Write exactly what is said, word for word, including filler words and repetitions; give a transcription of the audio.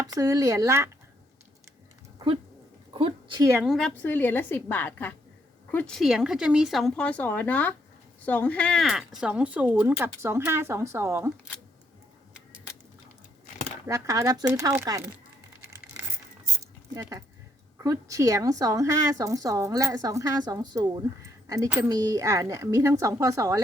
ซื้อเหรียญละ ครุฑครุฑเฉียงรับซื้อเหรียญละสิบบาทค่ะ ครุฑเฉียงเขาจะมีสองพศเนาะสองห้าสองศูนย์กับสองห้าสองสอง ราคารับซื้อเท่ากัน นะคะ ครุฑเฉียงสองห้าสองสองและสองห้าสองศูนย์อันนี้จะมีอ่าเนี่ยมีทั้งสองพศ.